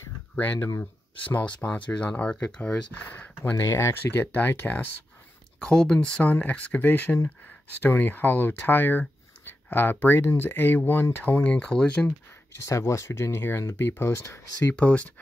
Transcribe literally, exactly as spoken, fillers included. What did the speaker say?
Random small sponsors on ARCA cars when they actually get diecasts. Colbin Son Excavation, Stony Hollow Tire, uh, Braden's A one Towing and Collision. You just have West Virginia here on the B post, C post.